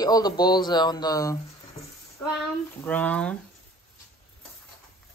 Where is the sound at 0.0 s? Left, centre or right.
Centre.